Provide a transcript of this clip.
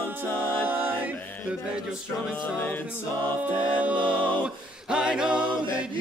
Time. The banjo strumming soft and low. I know that.